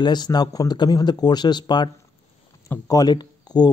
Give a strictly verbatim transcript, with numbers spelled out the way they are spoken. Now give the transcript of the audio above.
Now from the coming from the coarsest part, call it.